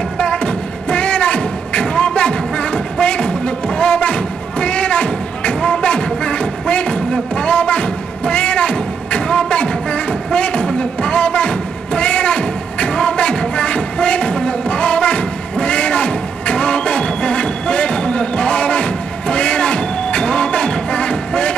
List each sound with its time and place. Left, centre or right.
0.2 s music: left